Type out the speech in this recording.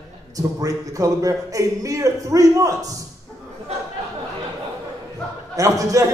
To break the color barrier. A mere 3 months after Jackie.